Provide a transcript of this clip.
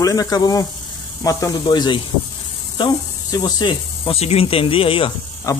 Problema e acabamos matando dois aí. Então, se você conseguiu entender aí, ó, a